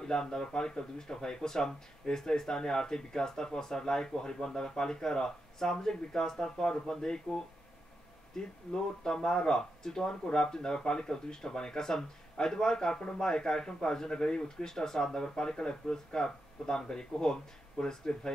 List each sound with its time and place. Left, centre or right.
0.0 s speech: left
8.3 s speech: centre